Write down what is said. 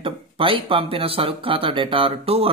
పై పంపిన సరుకు ఖాతా డెటార్ టు.